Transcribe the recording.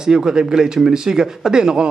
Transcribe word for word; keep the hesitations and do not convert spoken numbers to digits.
Iyagu ka qaybgalaya Champions League haddii ay noqon.